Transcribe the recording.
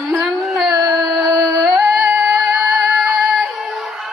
ꞌhướn ơi.